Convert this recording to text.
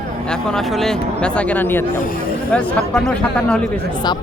এখন আসলে বেচা কেনা নিয়ত কেমন? 56 57 হলে বেশি।